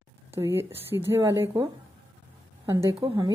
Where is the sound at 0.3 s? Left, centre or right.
Centre.